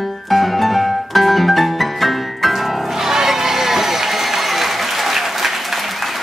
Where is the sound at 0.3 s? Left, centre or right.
Centre.